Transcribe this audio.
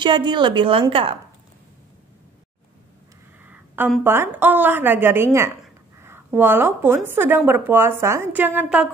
Jadi lebih lengkap. 4. Olahraga ringan. Walaupun sedang berpuasa, jangan takut.